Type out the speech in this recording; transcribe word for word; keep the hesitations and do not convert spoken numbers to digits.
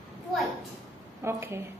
White. Okay.